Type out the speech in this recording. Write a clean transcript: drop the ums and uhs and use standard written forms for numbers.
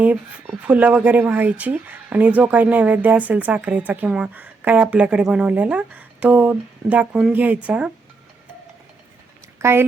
फुलं वगैरे व्हायची आणि जो काही नैवेद्य असेल साखरेचा किंवा काही आपल्याकडे बनवलेला तो दाखवून घ्यायचा. काही.